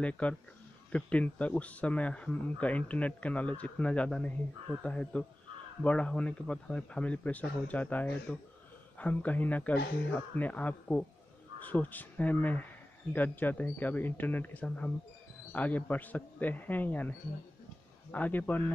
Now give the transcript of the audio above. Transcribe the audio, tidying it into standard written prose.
लेकर 15 तक, उस समय हम उनका इंटरनेट का नॉलेज इतना ज़्यादा नहीं होता है। तो बड़ा होने के बाद हमें फैमिली प्रेशर हो जाता है, तो हम कहीं ना कहीं अपने आप को सोचने में डर जाते हैं कि अभी इंटरनेट के साथ हम आगे बढ़ सकते हैं या नहीं। आगे बढ़ने।